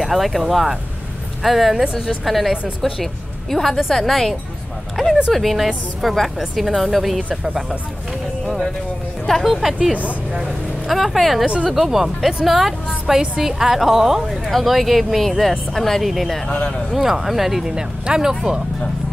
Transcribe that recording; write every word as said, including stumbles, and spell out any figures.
I like it a lot. And then this is just kind of nice and squishy. You have this at night. I think this would be nice for breakfast, even though nobody eats it for breakfast. Mm. Tahu patis. I'm a fan. This is a good one. It's not spicy at all. Aloy gave me this. I'm not eating it. No, no, no. No, I'm not eating it. I'm no fool.